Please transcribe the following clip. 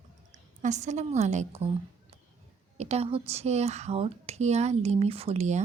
আসসালামু আলাইকুম। এটা হচ্ছে হাওয়ার্থিয়া লিমিফোলিয়া।